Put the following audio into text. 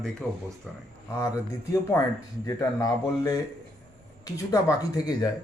দেখে অভ্যস্ত নই। আর দ্বিতীয় পয়েন্ট যেটা না বললে কিছুটা বাকি থেকে যায়।